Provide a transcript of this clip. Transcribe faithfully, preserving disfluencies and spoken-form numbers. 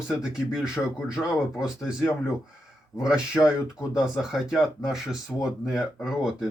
Все-таки більше Окуджави, просто землю вращают куда захотят наши сводные роты.